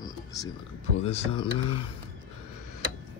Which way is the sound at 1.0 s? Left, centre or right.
Left.